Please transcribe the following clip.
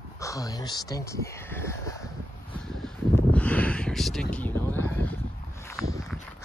Oh, you're stinky. You're stinky, you know that?